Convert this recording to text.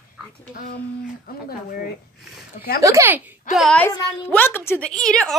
I'm gonna wear it. Okay, guys, welcome to the Eater.